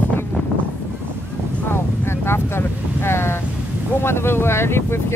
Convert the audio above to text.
Him now, and after woman will live with.